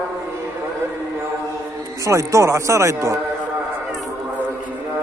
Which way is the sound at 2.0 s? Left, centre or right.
Right.